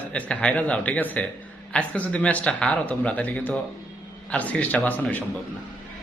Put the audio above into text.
আজকে হাইরা যাও, ঠিক আছে, আজকে যদি ম্যাচটা হারো তোমরা, তাহলে কিন্তু আর সিরিজটা বাঁচানোই সম্ভব না।